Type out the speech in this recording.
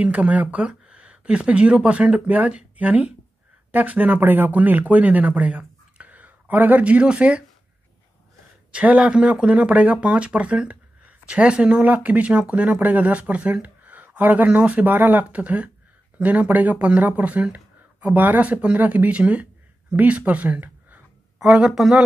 Income है आपका, तो इस पर 0% ब्याज यानी टैक्स देना पड़ेगा आपको, नील, कोई नहीं देना पड़ेगा। और अगर 0 से 6 लाख में आपको देना पड़ेगा 5%, 6 से 9 लाख के बीच में आपको देना पड़ेगा 10%, और अगर 9 से 12 लाख तक है तो देना पड़ेगा 15%, और 12 से 15 के बीच में 20%, और अगर 15